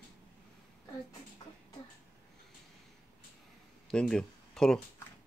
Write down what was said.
아, 두껍다. 당겨. 털어.